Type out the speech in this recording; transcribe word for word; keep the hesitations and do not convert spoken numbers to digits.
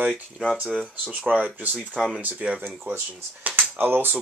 Like, you don't have to subscribe, just leave comments if you have any questions. I'll also